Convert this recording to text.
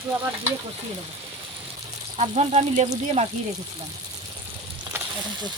একটু আবার দিয়ে কষিয়ে নেবো। আধ ঘন্টা আমি লেবু দিয়ে মাখিয়ে রেখেছিলাম, এখন কষিয়ে।